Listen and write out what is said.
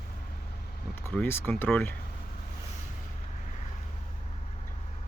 От круїз-контроль.